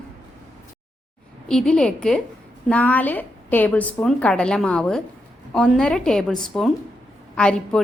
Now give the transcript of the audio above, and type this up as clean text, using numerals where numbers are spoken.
ഇതിലേക്ക് 4 table spoon കടലമാവ്, 1.5 table spoon അരിപ്പൊടി.